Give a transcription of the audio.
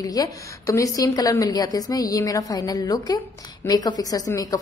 लिया, तो मुझे सेम कलर मिल गया था इसमें। ये मेरा फाइनल लुक है मेकअप फिक्सर से मेकअप।